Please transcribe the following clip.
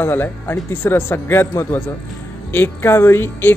झाला आहे. आणि तिसरं सगळ्यात महत्त्वाचं, एका वेळी एक.